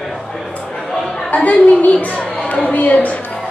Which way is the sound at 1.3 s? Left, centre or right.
Left.